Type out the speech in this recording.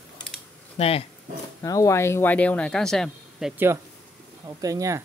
Nè, nó quay quay đeo này các anh xem, đẹp chưa? Ok nha.